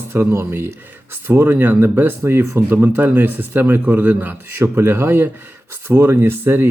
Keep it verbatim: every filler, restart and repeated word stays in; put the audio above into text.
Астрономії – створення небесної фундаментальної системи координат, що полягає в створенні серії.